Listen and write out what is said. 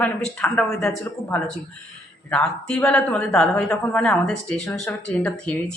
বেশ ঠান্ডা ওয়েদার ছিল, খুব ভালো ছিল। রাত্রিবেলা তোমাদের দাদাভাই তখন মানে আমাদের স্টেশনের সঙ্গে ট্রেনটা থেমেছে।